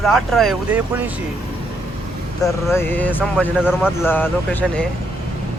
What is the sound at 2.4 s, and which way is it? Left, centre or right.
Speech, centre.